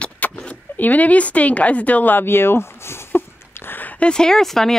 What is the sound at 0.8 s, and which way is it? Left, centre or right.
Speech, left.